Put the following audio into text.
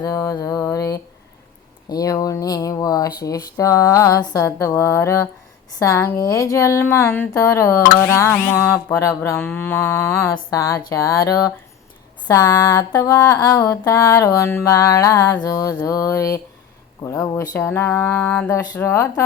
जो जो रे. येऊनी वशिष्ठ सत्वर सांगे जन्मांतर राम परब्रह्म साचार. सातवा अवतारोन बाळा जो जो रे. कुळभूषण दशरथ.